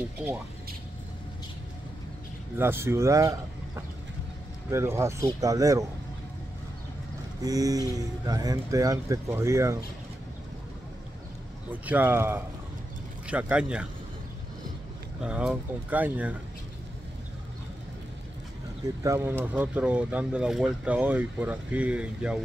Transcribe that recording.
Yabucoa, la ciudad de los azucaleros. Aquí la gente antes cogían mucha, mucha caña, trabajaban con caña. Aquí estamos nosotros dando la vuelta hoy por aquí en Yabucoa.